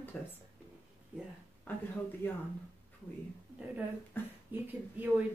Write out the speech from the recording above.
Yeah. I could hold the yarn for you. No, no. You could. You're.